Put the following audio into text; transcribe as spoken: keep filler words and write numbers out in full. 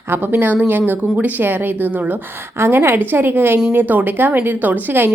അപ്പോൾ പിന്നെ അതൊന്ന് ഞങ്ങൾക്കും കൂടി ഷെയർ ചെയ്തെന്നുള്ളൂ. അങ്ങനെ അടിച്ചരിയൊക്കെ കഴിഞ്ഞ് ഇനി തുടക്കാൻ വേണ്ടിയിട്ട് തുടച്ച് കഴിഞ്ഞ്.